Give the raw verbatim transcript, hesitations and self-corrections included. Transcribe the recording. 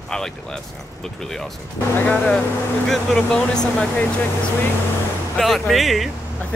I liked it last time. It looked really awesome. I got a, a good little bonus on my paycheck this week. Not me! I